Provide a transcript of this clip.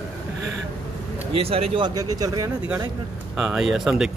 ये सारे जो आगे आगे चल रहे हैं ना, दिखाना एक मिनट। हाँ, ये हम देखते।